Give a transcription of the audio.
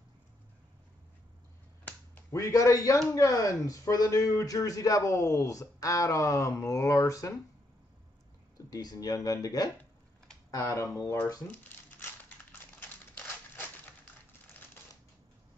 We got a Young Guns for the New Jersey Devils, Adam Larsson. It's a decent Young Gun to get. Adam Larsson.